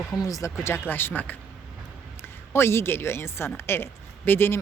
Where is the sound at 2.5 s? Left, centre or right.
Left.